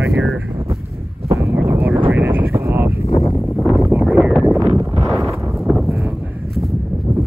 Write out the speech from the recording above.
Right here, where the water drainage has come off over here.